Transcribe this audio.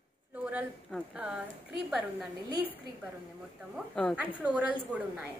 Floral creeper ఉందండి, leaf creeper ఉంది మొత్తము. అండ్ ఫ్లోరల్స్ కూడా ఉన్నాయి.